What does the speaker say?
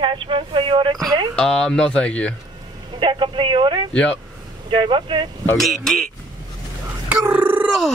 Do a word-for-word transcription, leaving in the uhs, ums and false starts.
Hash browns for your order today? Um, no thank you. That complete your order? Yep. Drive up, please. Okay.